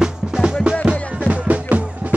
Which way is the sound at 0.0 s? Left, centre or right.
Centre.